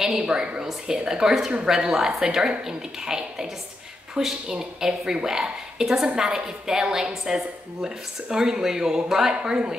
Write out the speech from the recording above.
Any road rules here. They go through red lights, they don't indicate, they just push in everywhere. It doesn't matter if their lane says lefts only or right only.